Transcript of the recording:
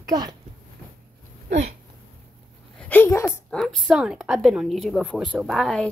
God. Hey guys, I'm Sonic. I've been on YouTube before, so bye.